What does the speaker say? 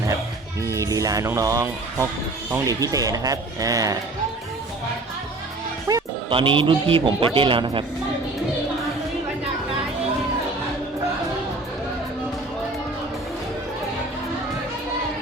นะครับมีลีลาน้องๆห้องเรียนพิเศษนะครับ ตอนนี้รุ่นพี่ผมไปเต้นแล้วนะครับ